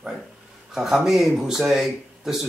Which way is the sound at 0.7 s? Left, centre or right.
Centre.